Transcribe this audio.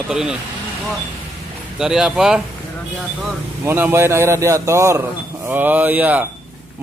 Motor ini. Cari apa? Radiator. Mau nambahin air radiator. Oh iya.